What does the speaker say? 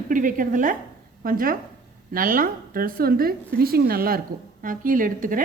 இப்படி வைக்கிறதுல கொஞ்சம் நல்லா ட்ரெஸ் வந்து ஃபினிஷிங் நல்லாயிருக்கும். நான் கீழே எடுத்துக்கிறேன்.